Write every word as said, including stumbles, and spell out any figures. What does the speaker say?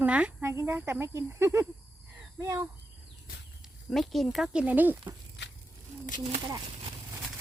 นะ หากินยากแต่ไม่กิน ไม่เอา ไม่กินก็กินอันนี้ กินนี่ก็ได้